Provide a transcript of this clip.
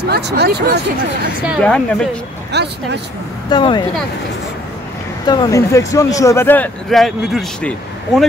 Cəhənnəmə. Davam edin. Davam edin. İnfeksiyon şöbədə müdür işləyir. Ona.